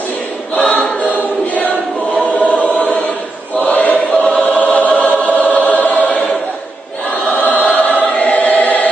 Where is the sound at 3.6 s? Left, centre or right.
Left.